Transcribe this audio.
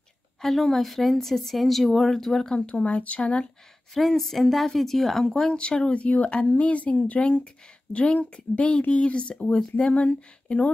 Hello my friends, it's Engy World. Welcome to my channel. Friends, in that video I'm going to share with you amazing drink bay leaves with lemon in order.